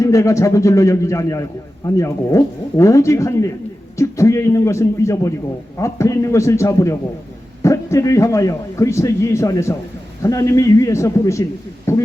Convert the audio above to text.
내가 잡은 줄로 여기지 아니하고 오직 한 일, 즉 뒤에 있는 것은 잊어버리고 앞에 있는 것을 잡으려고 푯대를 향하여 그리스도 예수 안에서 하나님이 위에서 부르신.